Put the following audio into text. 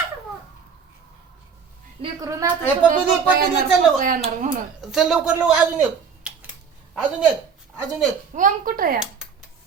लेकरू नाचत होतं, ए, पप्पी दे, पप्पी दे, पप्पा येणार, चल. पप्पा येणार म्हणून. चल लवकर लवकर, अजून एक, अजून एक, अजून एक. ओम कुठं या?